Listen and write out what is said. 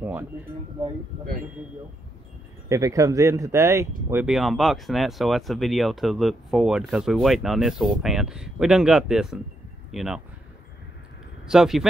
One. If it comes in today, we'll be unboxing that, so that's a video to look forward, because we're waiting on this oil pan. We done got this one, you know. So if you